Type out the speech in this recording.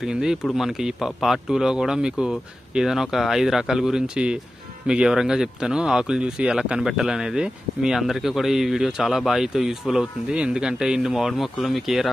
జరిగింది. ఇప్పుడు మనకి ఈ పార్ట్ 2లో కూడా మీకు ఏదైనా ఒక 5 రకాల గురించి మీకు వివరంగా చెప్తాను, ఆకులు చూసి ఎలా కనిపెట్టాలనేది. మీ అందరికీ కూడా ఈ వీడియో చాలా బాగా అయితే యూస్ఫుల్ అవుతుంది. ఎందుకంటే ఇన్ని మామిడి మొక్కలు మీకు ఏ